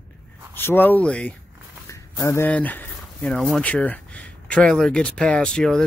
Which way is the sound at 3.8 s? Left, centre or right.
Left.